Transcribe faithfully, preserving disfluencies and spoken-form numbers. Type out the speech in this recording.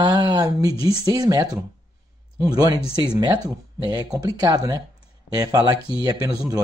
Medir seis metros. Um drone de seis metros é complicado, né? É falar que é apenas um drone.